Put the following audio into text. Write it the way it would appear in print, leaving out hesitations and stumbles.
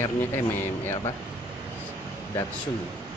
Nya apa? Datsun.